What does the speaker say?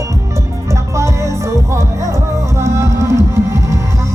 อยากไปสู่ขอเอวมา